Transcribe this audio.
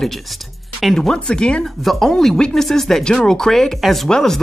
And once again, the only weaknesses that General Kregg, as well as the